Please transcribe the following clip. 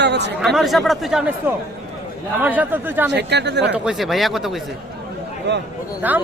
আমার হিসাবটা তুই জানিস তো, আমার হিসাবটা তুই জানিস। কত কইছে ভাইয়া, কত কইছে? দাম।